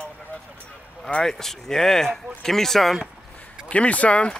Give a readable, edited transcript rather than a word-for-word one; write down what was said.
All right, yeah. Give me some. Give me some.